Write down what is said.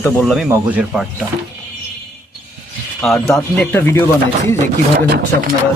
তো বললামই মগজের পার্টটা। আর দাঁত নিয়ে একটা ভিডিও বানিয়েছি যে কিভাবে হচ্ছে আপনারা